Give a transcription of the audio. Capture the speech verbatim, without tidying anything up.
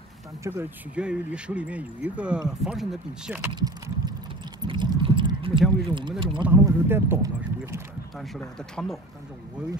但这个取决于你手里面有一个防身的兵器。目前为止，我们在中国大陆是带刀的是最好的，但是呢，带长刀，但是我。